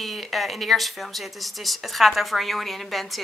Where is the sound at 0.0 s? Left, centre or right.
Centre.